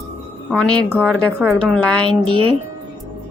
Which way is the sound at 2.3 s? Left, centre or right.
Centre.